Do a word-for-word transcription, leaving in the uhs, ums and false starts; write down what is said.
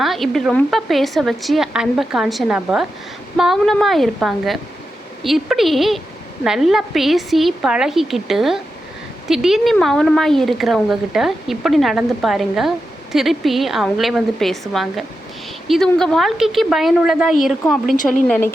இப்படி ரொம்ப பேச வச்சு அன்பை காமிச்ச நபர் மௌனமாக இருப்பாங்க. இப்படி நல்லா பேசி பழகிக்கிட்டு திடீர்னு மௌனமாக இருக்கிறவங்கக்கிட்ட இப்படி நடந்து பாருங்க, திருப்பி அவங்களே வந்து பேசுவாங்க. இது உங்கள் வாழ்க்கைக்கு பயனுள்ளதாக இருக்கும் அப்படின்னு சொல்லி நினைக்கிறேன்.